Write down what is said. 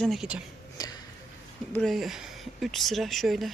Ekeceğim. Burayı 3 sıra şöyle.